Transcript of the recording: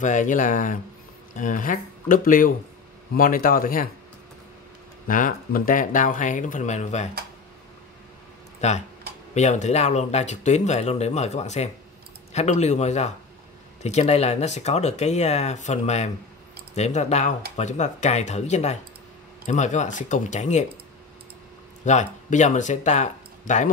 Về như là HW Monitor thử ha. Đó, mình download hai cái phần mềm về. Rồi, bây giờ mình thử download luôn, download trực tuyến về luôn để mời các bạn xem. HW Monitor. Thì trên đây là nó sẽ có được cái phần mềm để chúng ta download và chúng ta cài thử trên đây. Để mời các bạn sẽ cùng trải nghiệm. Rồi, bây giờ mình sẽ tải.